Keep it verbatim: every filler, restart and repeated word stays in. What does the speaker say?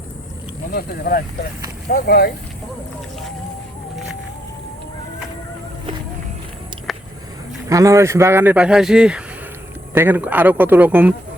আনারস বাগানের পাশাপাশি দেখেন আরও কত রকম।